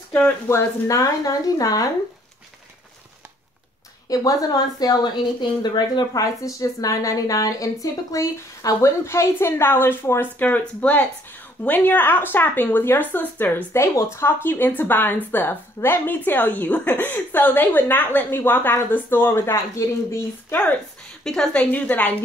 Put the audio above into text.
Skirt was $9.99. It wasn't on sale or anything. The regular price is just $9.99. And typically, I wouldn't pay $10 for a skirt, but when you're out shopping with your sisters, they will talk you into buying stuff. Let me tell you. So they would not let me walk out of the store without getting these skirts because they knew that I